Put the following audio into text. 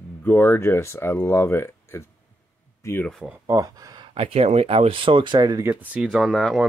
Gorgeous. I love it. It's beautiful. Oh, I can't wait. I was so excited to get the seeds on that one.